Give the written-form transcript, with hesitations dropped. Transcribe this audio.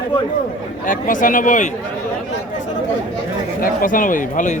195, 195, ভালোই।